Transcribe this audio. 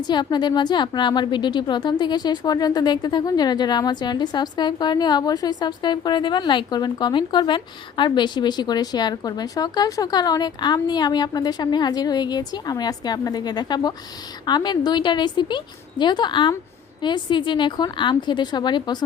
আপনাদের মাঝে। আপনারা আমার ভিডিওটি প্রথম থেকে শেষ পর্যন্ত দেখতে থাকুন। যারা যারা আমার চ্যানেলটি সাবস্ক্রাইব করেনি অবশ্যই সাবস্ক্রাইব করে দেবেন, লাইক করবেন, কমেন্ট করবেন আর বেশি বেশি করে শেয়ার করবেন। সকাল সকাল অনেক আম নিয়ে আমি আপনাদের সামনে হাজির হয়ে গিয়েছি। আমি আজকে আপনাদেরকে দেখাবো আমের দুইটা রেসিপি। যেহেতু আম সিজন এখন, আম খেতে সবারই পছন্দ।